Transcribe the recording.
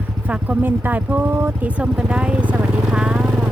ฝากคอมเมนต์ใต้โพสต์ติชมกันได้ สวัสดีค่ะ